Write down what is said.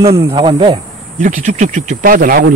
사과인데 이렇게 쭉쭉쭉쭉 빠져나오고.